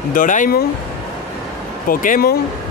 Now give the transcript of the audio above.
Doraemon, Pokémon.